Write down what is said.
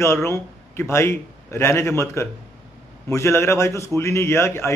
डाल रहा हूँ कि भाई रहने दे, मत कर। मुझे लग रहा है भाई तू स्कूल ही नहीं गया कि।